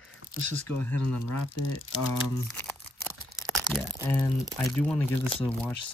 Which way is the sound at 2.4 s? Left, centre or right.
Centre.